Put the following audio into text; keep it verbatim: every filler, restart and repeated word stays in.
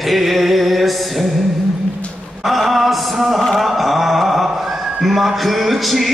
停戦朝幕内。